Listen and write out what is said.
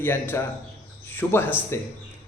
यांच्या शुभ हस्ते.